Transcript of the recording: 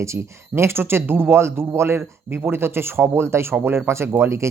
Next হচ্ছে দুর্বল, দুর্বলের বিপরীত হচ্ছে সবল, তাই সবলের পাশে গ লিখেছি।